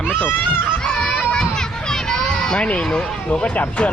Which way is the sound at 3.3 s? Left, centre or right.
Left.